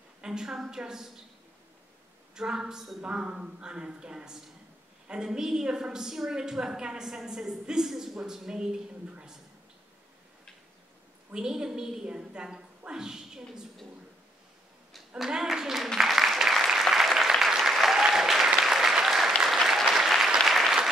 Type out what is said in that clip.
And Trump just drops the bomb on Afghanistan. And the media from Syria to Afghanistan says this is what's made him president. We need a media that questions war. Imagine.